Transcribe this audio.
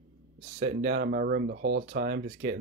Sitting down in my room the whole time, just getting